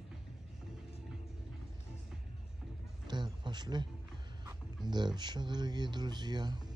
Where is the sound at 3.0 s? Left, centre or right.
Centre.